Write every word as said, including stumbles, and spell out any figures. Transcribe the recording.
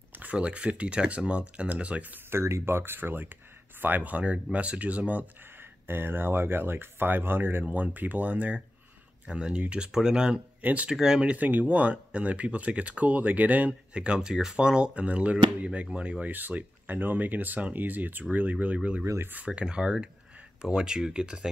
for like fifty texts a month, and then it's like thirty bucks for like five hundred messages a month. And now I've got like five hundred and one people on there. And then you just put it on Instagram, anything you want, and then people think it's cool. They get in, they come through your funnel, and then literally you make money while you sleep. I know I'm making it sound easy. It's really, really, really, really freaking hard. But once you get the thing